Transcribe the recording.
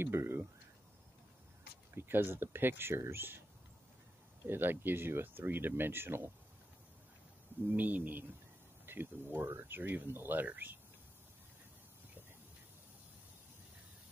Hebrew, because of the pictures, it like gives you a three-dimensional meaning to the words or even the letters. Okay.